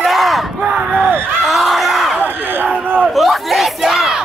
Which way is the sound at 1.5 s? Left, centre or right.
Centre.